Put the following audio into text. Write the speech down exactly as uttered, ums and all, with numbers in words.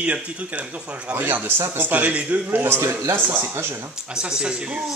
Un petit truc à la maison, faut que je ramène. Regarde ça, parce que, comparer les deux. Pour, parce que là, ça c'est pas jeune. Hein. Ah, ça c'est vieux.